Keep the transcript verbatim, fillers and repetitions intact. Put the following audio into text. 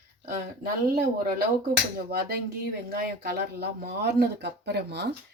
நல்ல ஓரளவுக்கு கொஞ்சம் வதங்கி வெங்காயம் கலர்லாம் மாறினதுக்கு அப்புறமா.